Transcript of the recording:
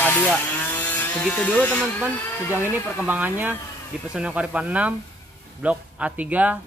A2. Segitu dulu teman-teman sejauh ini perkembangannya di Pesona Koripan 6 Blok A3.